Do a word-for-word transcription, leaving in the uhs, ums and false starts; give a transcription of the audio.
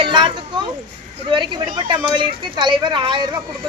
எல்லாத்துக்கும் இது வரைக்கும் விடுபட்ட மகளிருக்கு தலைவர் ஆயிரம் ரூபாய் கொடுக்க.